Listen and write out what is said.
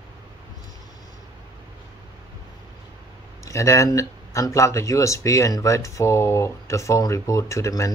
And then unplug the USB and wait for the phone reboot to the menu.